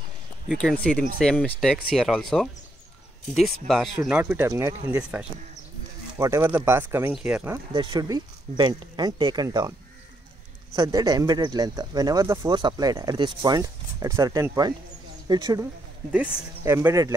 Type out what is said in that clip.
You can see the same mistakes here also. This bar should not be terminated in this fashion. Whatever the bars coming here, that should be bent and taken down, so that embedded length, whenever the force applied at this point, at certain point, it should be this embedded length.